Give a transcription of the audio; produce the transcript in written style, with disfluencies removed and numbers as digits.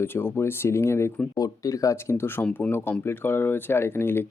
রয়েছে। ওপরে সিলিং এ দেখুন পট্টির কাজ কিন্তু সম্পূর্ণ কমপ্লিট করা রয়েছে। আর এখানে।